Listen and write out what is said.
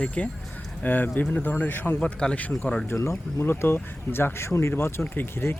থেকে বিভিন্ন ধরনের সংবাদ কালেকশন করার জন্য। মূলত জাকসু নির্বাচনকে ঘিরে।